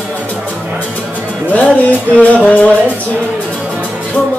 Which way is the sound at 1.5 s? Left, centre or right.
Left.